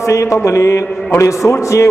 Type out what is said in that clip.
ஃபீ தத்லீல், அவருடைய சூழ்ச்சியை.